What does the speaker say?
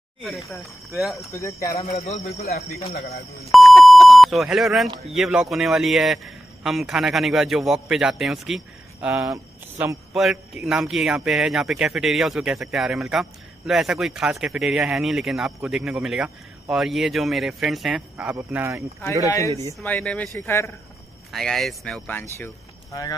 तुझे कह रहा मेरा दोस्त बिल्कुल अफ्रीकन लग रहा है। So hello everyone, ये व्लॉग होने वाली है हम खाना खाने के बाद जो वॉक पे जाते हैं उसकी। संपर्क नाम की यहाँ पे है, जहाँ पे कैफेटेरिया उसको कह सकते हैं RML का। मतलब ऐसा कोई खास कैफेटेरिया है नहीं, लेकिन आपको देखने को मिलेगा। और ये जो मेरे फ्रेंड्स हैं, आप अपना इंट्रोडक्शन दे दीजिए। My name is Shikhar. Hi guys, मैं उपांशु।